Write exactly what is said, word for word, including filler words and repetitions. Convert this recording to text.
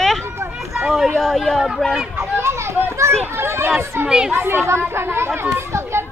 Oh, yo, yo, bro. See, that's my that is.